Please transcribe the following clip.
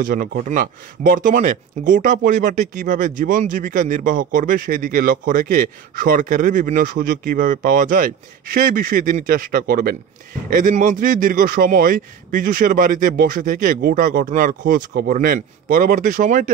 দুঃখজনক ঘটনা। বর্তমানে গোটা পরিবারটি কিভাবে জীবন জীবিকা নির্বাহ করবে সেই দিকে লক্ষ্য রেখে সরকারের বিভিন্ন সুযোগ কিভাবে পাওয়া যায় সেই বিষয়ে তিনি চেষ্টা করবেন। এদিন মন্ত্রী দীর্ঘ সময় পীযূষের বাড়িতে বসে থেকে গোটা ঘটনার খোঁজ খবর নেন। পরবর্তী সময়।